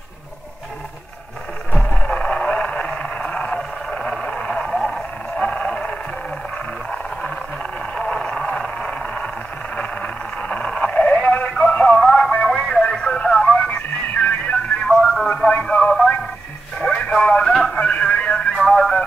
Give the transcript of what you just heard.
Et à l'écoute Jean-Marc, mais oui, à l'écoute Jean-Marc, ici Juliette Lima 2505. Oui, sur la 9, Juliette Lima.